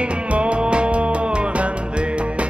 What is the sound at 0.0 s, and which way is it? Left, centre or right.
Music, right.